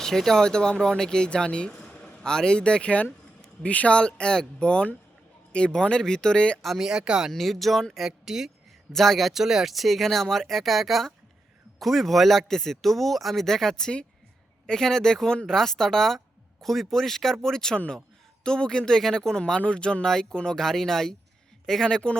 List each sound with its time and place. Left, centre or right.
0.0 s speech: centre
6.7 s speech: centre
7.3 s speech: centre
8.9 s speech: centre